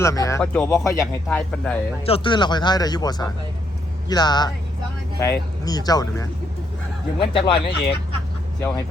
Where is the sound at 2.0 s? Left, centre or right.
Left.